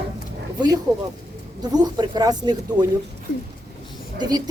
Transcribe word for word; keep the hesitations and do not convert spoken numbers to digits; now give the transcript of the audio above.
Виховав двох прекрасних доньок. Дві.